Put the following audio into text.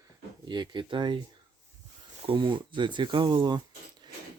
Є Китай. Кому зацікавило.